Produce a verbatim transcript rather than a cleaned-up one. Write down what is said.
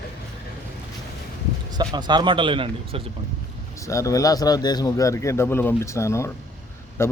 సా- sir మాటలేనండి, ఒకసారి చెప్పండి. Sir, Vilasrao Deshmukh గారికి డబ్బులు పంపించినాను.